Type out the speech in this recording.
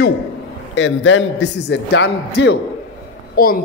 And then this is a done deal. On